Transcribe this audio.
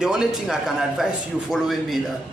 The only thing I can advise you following me that.